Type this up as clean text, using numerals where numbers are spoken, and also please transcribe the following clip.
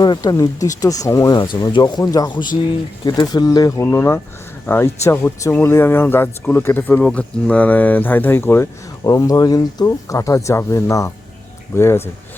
একটা নির্দিষ্ট সময় আছে, মানে যখন যা খুশি কেটে ফেললে হলো না। ইচ্ছা হচ্ছে বলেই আমি এখন গাছগুলো কেটে ফেলবো মানে ধাই ধাই করে, ওরমভাবে কিন্তু কাটা যাবে না, বোঝা গেছে?